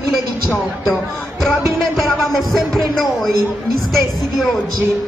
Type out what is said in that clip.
2018. Probabilmente eravamo sempre noi, gli stessi di oggi.